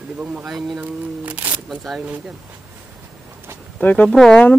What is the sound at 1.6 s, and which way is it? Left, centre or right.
Speech, centre.